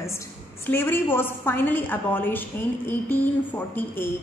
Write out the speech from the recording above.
Slavery was finally abolished in 1848.